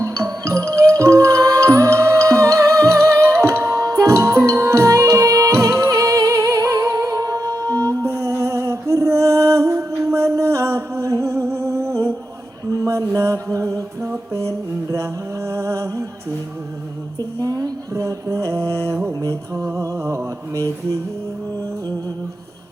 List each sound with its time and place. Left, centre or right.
0.0 s music: right
17.2 s music: right
19.2 s mantra: right